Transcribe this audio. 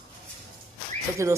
देखिए।